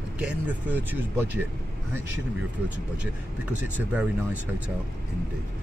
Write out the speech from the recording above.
Again referred to as budget. It shouldn't be referred to as budget because it's a very nice hotel indeed.